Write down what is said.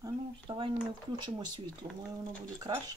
А ну, давай ми включимо світло, може воно буде краще.